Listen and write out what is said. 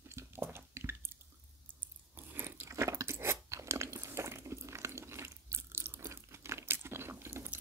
(no speech)